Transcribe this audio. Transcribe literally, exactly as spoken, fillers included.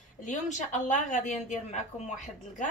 اليوم ان شاء الله غادي ندير معكم واحد.